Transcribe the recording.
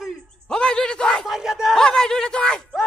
ও ভাই দুইটা তো ও ভাই দুইটা তো।